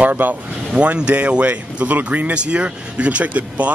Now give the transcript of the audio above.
Are about 1 day away. The little greenness here, you can check the bottom.